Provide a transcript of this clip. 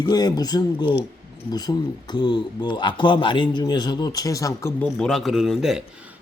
이거에 무슨 아쿠아마린 중에서도 최상급 뭐라 그러는데.